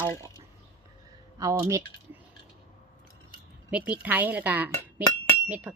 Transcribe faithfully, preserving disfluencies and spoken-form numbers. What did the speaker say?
เอา เอาเม็ด เม็ดพริกไทยแล้วก็เม็ดเม็ดผัก